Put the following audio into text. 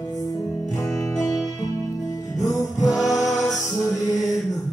Nu posso dirlo.